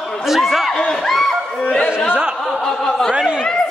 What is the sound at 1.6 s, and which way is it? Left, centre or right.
Chatter, left.